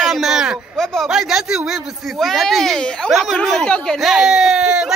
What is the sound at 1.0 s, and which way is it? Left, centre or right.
A child's voice, centre.